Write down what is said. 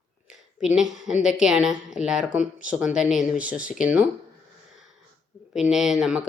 പിന്നെ എന്തൊക്കെയാണ്? എല്ലാവർക്കും സുഖം തന്നെ എന്ന് വിശ്വസിക്കുന്നു. പിന്നെ നമുക്ക്.